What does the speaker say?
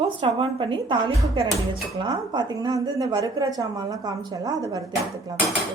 Stove on பண்ணி தாளிப்பு கரண்டி வச்சுக்கலாம். பார்த்திங்கன்னா வந்து இந்த வறுக்கிற சாமான்லாம் காமிச்செல்லாம் அதை வறுத்து எடுத்துக்கலாம். ஃபஸ்ட்டு.